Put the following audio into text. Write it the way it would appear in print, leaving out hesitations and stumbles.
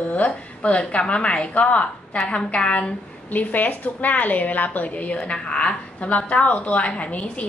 อเปิดกลับมาใหม่ก็จะทำการ refresh ทุกหน้าเลยเวลาเปิดเยอะๆนะคะสำหรับเจ้าตัว iPad mini 4